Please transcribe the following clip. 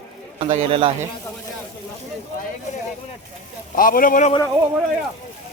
कांदा गेलेला आहे. हा, बोलो बोलो बोलो, ओ बोलो या.